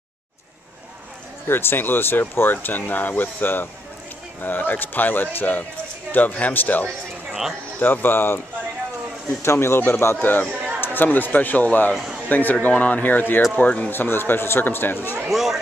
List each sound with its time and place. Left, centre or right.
1.5 s speech: left
9.4 s speech: left
10.2 s speech: left
13.6 s speech: left
13.8 s speech: left
15.2 s speech: centre